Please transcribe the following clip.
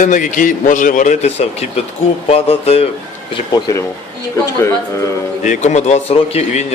Який може варитися в кипятку, падати, чи похер йому. І якому 20 років. І якому 20 років, і він.